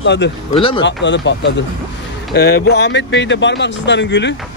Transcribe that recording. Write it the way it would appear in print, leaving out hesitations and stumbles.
Patladı. Öyle mi? Patladı patladı. Bu Ahmet Bey de Parmaksızların gülü.